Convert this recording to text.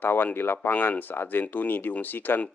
Wartawan di lapangan saat Zentuni diungsikan.